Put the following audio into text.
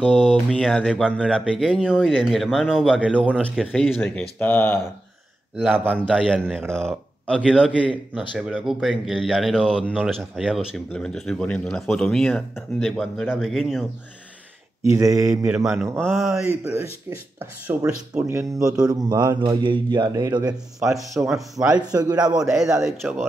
Mía de cuando era pequeño y de mi hermano, para que luego no os quejéis de que está la pantalla en negro. Okidoki, no se preocupen que el llanero no les ha fallado, simplemente estoy poniendo una foto mía de cuando era pequeño y de mi hermano. Ay, pero es que estás sobreexponiendo a tu hermano, ay, el llanero, que es falso, más falso que una moneda de chocolate.